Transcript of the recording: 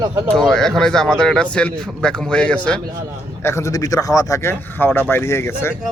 তো এখন এই যে আমাদের এটা সেলফ ভ্যাকুয়াম হয়ে গেছে। এখন যদি ভিতরে হাওয়া থাকে, হাওয়াটা বাইরে হয়ে গেছে।